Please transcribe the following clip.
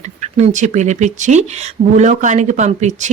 నుంచి పిలిపించి భూలోకానికి పంపించి.